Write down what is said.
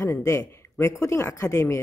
하는데 레코딩 아카데미에.